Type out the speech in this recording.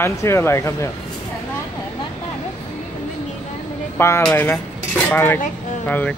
ร้านชื่ออะไรครับเนี่ย ร้านป้าเล็กตรงนี้มันไม่มีร้านไม่ได้ ป้าอะไรนะป้าเล็กป้าเล็ก